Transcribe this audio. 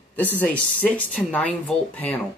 This is a 6 to 9 volt panel.